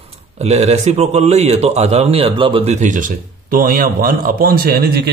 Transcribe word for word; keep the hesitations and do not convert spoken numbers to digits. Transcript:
એટલે રેસિપ્રોકલ લઈએ તો આધારની અદલા બદલી થઈ જશે. તો અહીંયા વન અપોન છે એની જગ્યાએ.